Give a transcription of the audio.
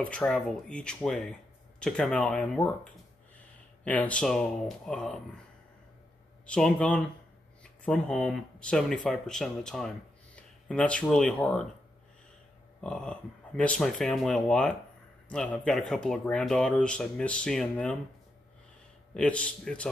Of travel each way to come out and work. And so I'm gone from home 75% of the time, and that's really hard. I miss my family a lot. I've got a couple of granddaughters. I miss seeing them. It's a